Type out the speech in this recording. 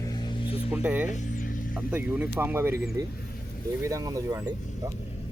చూసుకుంటే అంత యూనిఫామ్గా పెరిగింది. ఏ విధంగా ఉందో చూడండి.